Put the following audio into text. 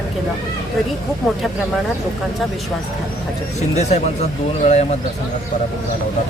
केला तरी खूप मोठ्या प्रमाणात लोकांचा विश्वासघात भाजप. शिंदे साहेबांचा दोन वेळा या मतदारसंघात पराभव झाला होता.